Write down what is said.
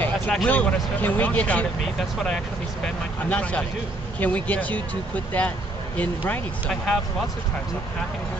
That's actually what I spend. Don't Can we get you shout at me. That's what I actually spend my time trying I'm not shouting. to do. Can we get you to put that in writing somewhere? I have lots of times. I'm happy to do